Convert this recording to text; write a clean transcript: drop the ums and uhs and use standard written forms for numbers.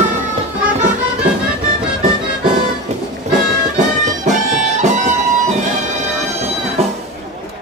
(no speech)